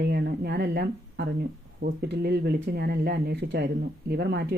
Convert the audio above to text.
പറയുകയാണ്, ഞാനെല്ലാം അറിഞ്ഞു. ഹോസ്പിറ്റലിൽ വിളിച്ച് ഞാനെല്ലാം അന്വേഷിച്ചായിരുന്നു. ലിവർ മാറ്റി.